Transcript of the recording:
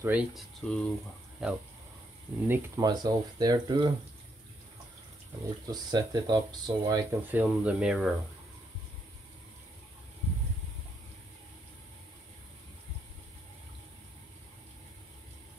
Straight to hell. Nicked myself there too. I need to set it up so I can film the mirror.